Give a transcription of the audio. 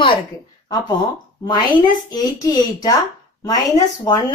இருக்கு. அப்போ -88ஆ -1.